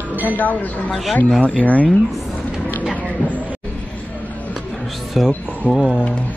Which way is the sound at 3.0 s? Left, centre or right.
Right.